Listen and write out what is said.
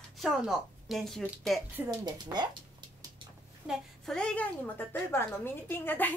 ショーの練習ってするんですね。で、それ以外にも例えばミニピンが大